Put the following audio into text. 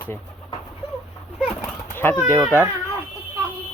সাথী ওটার।